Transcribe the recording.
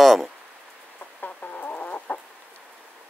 Vamo.